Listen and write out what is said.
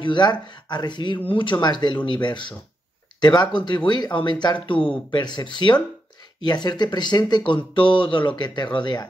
Ayudar a recibir mucho más del universo. Te va a contribuir a aumentar tu percepción y hacerte presente con todo lo que te rodea.